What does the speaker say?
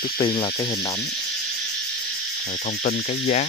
Trước tiên là cái hình ảnh, rồi thông tin cái giá.